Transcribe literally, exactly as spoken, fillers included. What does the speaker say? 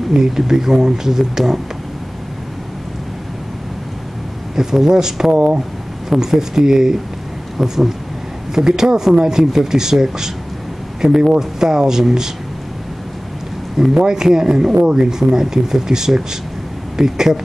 Need to be going to the dump. If a Les Paul from fifty-eight, or from, if a guitar from nineteen fifty-six can be worth thousands, then why can't an organ from nineteen fifty-six be kept